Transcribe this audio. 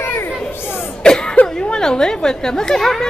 You want to live with them. Look at how many.